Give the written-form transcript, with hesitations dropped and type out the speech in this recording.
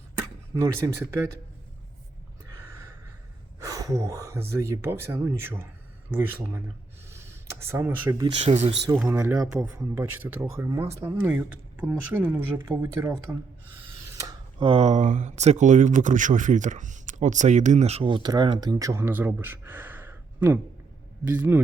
0,75. Фух, заїбався, ну нічого, вийшло в мене. Саме що більше за всього наляпав, вон, бачите, трохи масла. Ну і от під машину, ну, вже повитирав там. Це коли викручував фільтр. Оце єдине, що от реально ти нічого не зробиш. Ну,